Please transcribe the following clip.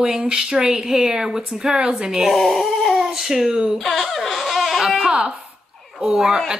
Straight hair with some curls in it to a puff or a